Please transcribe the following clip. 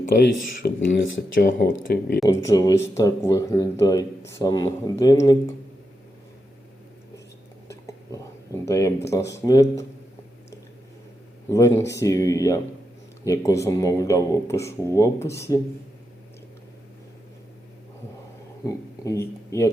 Щоб не затягувати відео. Отже, ось так виглядає сам годинник. Так виглядає браслет. Версію я, яку замовляв, опишу в описі.